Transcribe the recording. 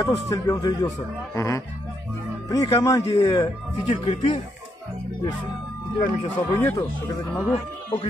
Тоже стрельбе он зарядился. При команде «Фитиль крепи», то есть фитиля сейчас с собой нету, показать не могу, он.